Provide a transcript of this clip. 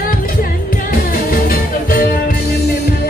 Janda.